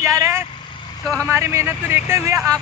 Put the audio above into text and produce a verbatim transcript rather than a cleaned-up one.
जा रहे हैं। तो हमारी मेहनत को देखते हुए आप।